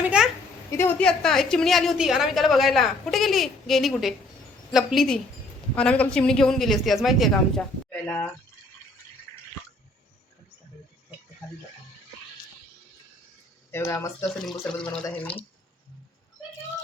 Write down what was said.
अनामिका इथे होती आत्ता, एक चिमणी आली होती अनामिकाला बघायला. कुठे गेली? गेली कुठे? लपली ती. अनामिकाला चिमणी घेऊन गेली असती आज, माहिती आहे का आमच्या. हे बघा, मस्त असं लिंबू सरबत बनवत आहे मी.